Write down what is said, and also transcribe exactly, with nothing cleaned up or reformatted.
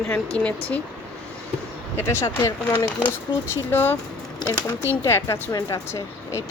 Hand কিনেছি। এটার সাথে এরকম অনেকগুলো স্ক্রু ছিল, এরকম তিনটে অ্যাটাচমেন্ট আছে। এটা।